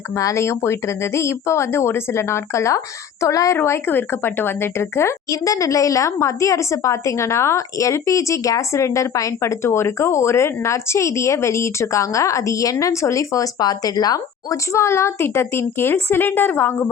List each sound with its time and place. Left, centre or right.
0.1 s a woman's voice: left
3.6 s a woman's voice: left
5.3 s a woman's voice: left